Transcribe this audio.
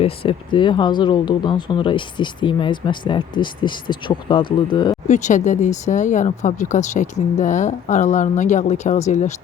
Reseptdir. Hazır olduqdan sonra isti-isti yeməyiz məsləhətdir. İsti-isti çox dadlıdır. 3 ədəd isə yarım fabrikat şəklində aralarına yağlı kağız yerləşdirdim.